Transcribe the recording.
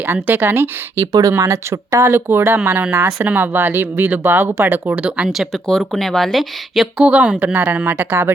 అంతేకాని ఇప్పుడు మన చుట్టాలు కూడా మనం నాశనం అవ్వాలి, వీళ్ళు బాగుపడకూడదు అని చెప్పి కోరుకునే వాళ్ళే ఎక్కువగా ఉంటున్నారనమాట. కాబట్టి.